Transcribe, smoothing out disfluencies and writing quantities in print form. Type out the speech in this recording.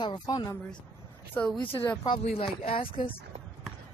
Have our phone numbers, so we should have probably like asked us.